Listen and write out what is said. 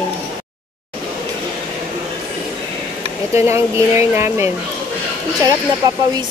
Ito na ang dinner namin. Ang sarap, napapawis.